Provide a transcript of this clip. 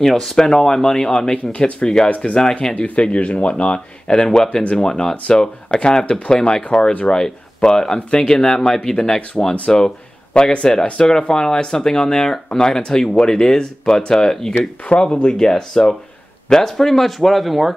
spend all my money on making kits for you guys, because then I can't do figures and whatnot, and then weapons and whatnot. So I kind of have to play my cards right, but I'm thinking that might be the next one. So like I said, I still got to finalize something on there. I'm not going to tell you what it is, but you could probably guess. So that's pretty much what I've been working